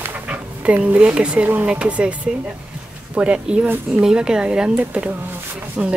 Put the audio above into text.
Tendría que ser un XS. Por ahí me iba a quedar grande, pero un